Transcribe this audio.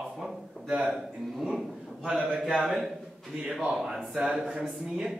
عفوا دال النون، وهلا بكامل اللي عبارة عن سالب 500.